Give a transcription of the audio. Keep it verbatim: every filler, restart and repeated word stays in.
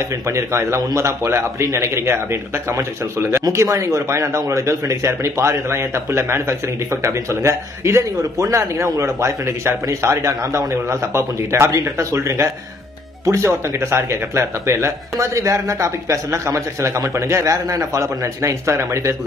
Friend பண்ணிருக்கான், இதெல்லாம் உண்மைதான் போல அப்படின்னு நினைக்கிறீங்க அப்படின்றத கமெண்ட் செக்ஷன் சொல்லுங்க. முக்கியமா நீங்க ஒரு பையனா இருந்தா உங்களோட கேர்ள் ஃப்ரெண்டுக்கு ஷேர் பண்ணி பாரு இதெல்லாம் ஏன் தப்பு இல்ல, மேனுஃபேக்சரிங் டிஃபெக்ட் அப்படின்னு சொல்லுங்க. இதே நீங்க ஒரு பொண்ணா இருந்தீங்கன்னா உங்களோட பாய் ஃப்ரெண்டுக்கு ஷேர் பண்ணி சாரிடா நான் தான் உன்னை இவ்வளவு நாள் தப்பா புரிஞ்சுக்கிட்டேன் அப்படின்றத சொல்றீங்க. பிடிச்ச ஒருத்தன் கிட்ட சாரி கேட்கறதுல தப்பே இல்ல. இந்த மாதிரி வேற என்ன டாபிக் பேசணும்னா கமெண்ட் செக்ஷன்ல கமெண்ட் பண்ணுங்க. வேற என்ன ஃபாலோ பண்ண நினைச்சீங்கன்னா இன்ஸ்டாகிராம் ஐடி, ஃபேஸ்புக்.